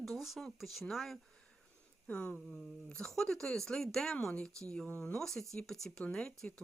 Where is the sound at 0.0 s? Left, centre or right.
Centre.